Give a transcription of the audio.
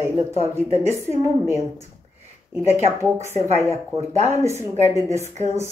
Aí na tua vida nesse momento. E daqui a pouco você vai acordar nesse lugar de descanso.